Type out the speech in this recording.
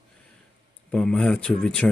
But I have to return.